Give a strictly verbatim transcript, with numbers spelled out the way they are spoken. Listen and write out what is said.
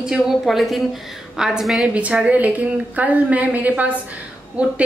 नीचे वो पॉलीथीन आज मैंने बिछा दिया, लेकिन कल मैं मेरे पास वो।